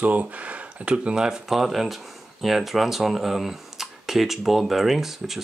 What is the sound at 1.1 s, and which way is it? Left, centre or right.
Speech, centre.